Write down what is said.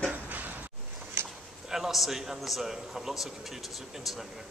The LRC and the Zone have lots of computers with internet.